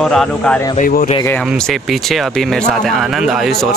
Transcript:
और आलोक आ रहे हैं भाई, वो रह गए हमसे पीछे। अभी मेरे साथ है आनंद, आयुष और।